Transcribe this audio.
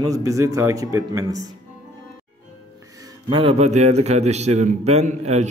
Bizi takip etmeniz. Merhaba değerli kardeşlerim, ben Ercüment.